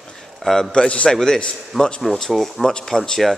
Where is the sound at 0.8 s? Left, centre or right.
Left.